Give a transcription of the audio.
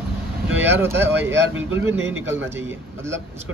जो एयर होता है वो एयर बिल्कुल भी नहीं निकलना चाहिए, मतलब इसको।